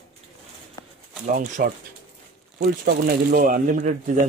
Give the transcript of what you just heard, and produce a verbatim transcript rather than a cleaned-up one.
Long short full stock ఉన్నాయి దీనిలో, unlimited designs.